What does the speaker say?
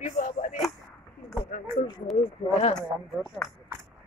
বাবারে, কি ভয়ঙ্কর বড় ঘোড়া।